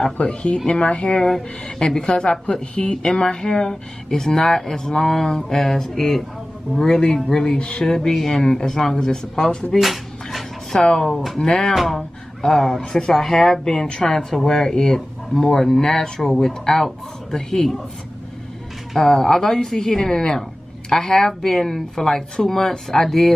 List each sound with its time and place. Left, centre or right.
0.2 s speech: left; by 9.2 s centre
9.8 s a sound: centre
10.7 s speech: centre
11.7 s speech: centre
18.9 s speech: centre